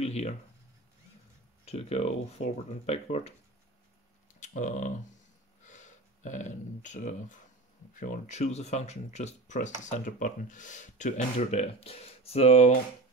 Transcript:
Here to go forward and backward. And if you want to choose a function, just press the center button to enter there. So.